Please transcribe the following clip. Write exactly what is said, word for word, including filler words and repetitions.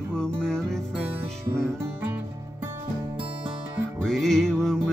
Were merely freshmen. We were.